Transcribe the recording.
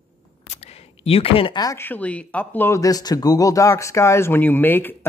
You can actually upload this to Google Docs, guys, when you make